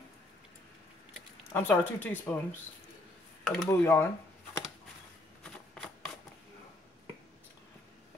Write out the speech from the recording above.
I'm sorry, 2 teaspoons of the bouillon.